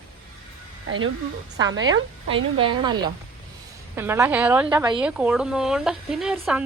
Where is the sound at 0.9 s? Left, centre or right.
Right.